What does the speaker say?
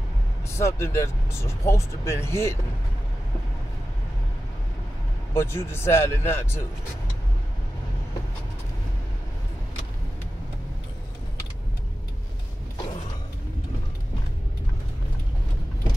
Something that's supposed to have been hidden, but you decided not to.